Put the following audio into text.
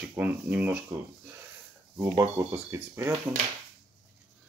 Он немножко глубоко, так сказать, спрятан.